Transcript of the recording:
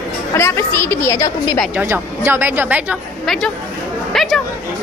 और यहाँ पे सीट भी है, जाओ तुम भी बैठ जाओ, जाओ जाओ बैठ जाओ बैठ जाओ बैठ जाओ बैठ जाओ।